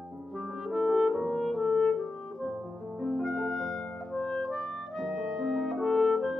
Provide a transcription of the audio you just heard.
(no speech)